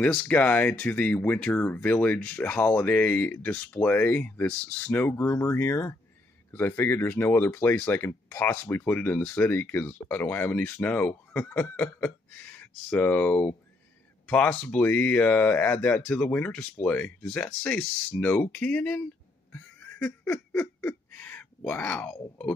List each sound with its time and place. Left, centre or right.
0.0 s speech: centre
19.5 s snicker: centre
21.1 s a sound: left